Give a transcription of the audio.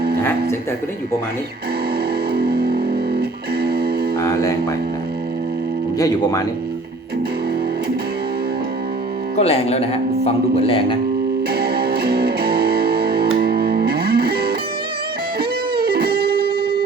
นะฮะเสียงแตกตัวนี้อยู่ประมาณนี้ แรงไปนะ ผมแค่อยู่ประมาณนี้ ก็แรงแล้วนะฮะฟังดูเหมือนแรงนะ